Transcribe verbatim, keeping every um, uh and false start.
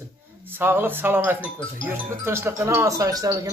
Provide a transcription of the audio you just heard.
Sog'lik, salomatlik bo'lsin. Yurtimiz tinchligini, osoyishtaligini.